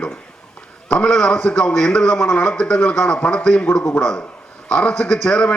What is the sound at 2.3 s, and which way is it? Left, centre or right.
A man's voice, left.